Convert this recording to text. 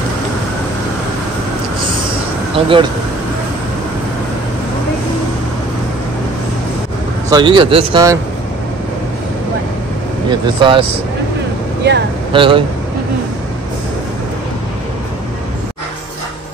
I'm good. So you get this kind? What? You get this size? Mm-hmm. Yeah. Really? Mm-hmm.